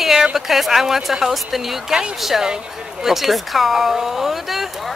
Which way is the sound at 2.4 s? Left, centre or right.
Centre.